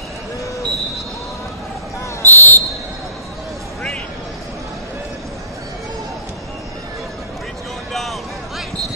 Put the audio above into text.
Green. Green's going down.